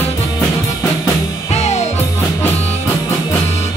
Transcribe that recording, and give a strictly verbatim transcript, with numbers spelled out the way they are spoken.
Hey!